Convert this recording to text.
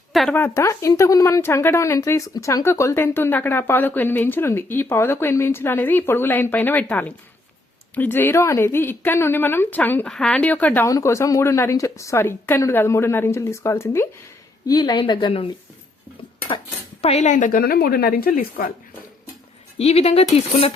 తర్వాత ఇంతకుముందు మనం చంక డౌన్ ఎంత, చంక కొలత ఎంత ఉంది అక్కడ? 7.75 ఇంచులు ఉంది. ఈ 7.75 ఇంచులు అనేది ఈ పొడుగు లైన్ పైన పెట్టాలి. ఈ 0 అనేది ఇక్కడ నుండి మనం హ్యాండ్ యొక్క డౌన్ కోసం 3.5 ఇంచు, సారీ, ఇక్కడ నుండి కాదు, 3.5 ఇంచులు తీసుకోవాల్సింది. ఈ లైన్ దగ్గర నుండి, పై లైన్ దగ్గర నుండి 3.5 ఇంచులు తీసుకోవాలి. ఈ విధంగా తీసుకున్న.